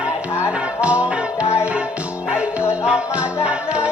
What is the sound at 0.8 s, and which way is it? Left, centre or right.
Music, right.